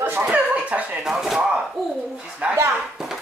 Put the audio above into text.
Somebody's like touching it nonstop. Ooh. She's smacking it.